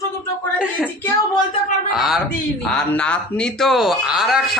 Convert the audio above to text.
দুটো করে দিয়েছি, কেউ বলতে পারবে না আর দিইনি। আর নাতনি তো আর এক।